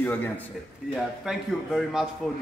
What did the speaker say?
You again, sir. Yeah, thank you very much for.